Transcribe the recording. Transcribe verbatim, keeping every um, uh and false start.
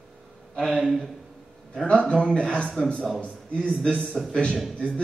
And they're not going to ask themselves, is this sufficient? Is this